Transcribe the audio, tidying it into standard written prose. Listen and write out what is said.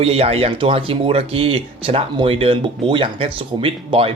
ใหญ่ๆอย่างโจฮาคิมอูรากี ชนะมวยเดินบุกบูอย่างเพชรสุขุมวิทบ่